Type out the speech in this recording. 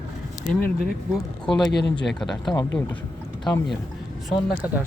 Demir direkt bu kola gelinceye kadar. Tamam, dur dur. Tam yeri. Sonuna kadar.